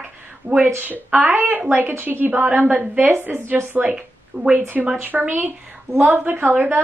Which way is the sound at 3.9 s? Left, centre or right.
Centre.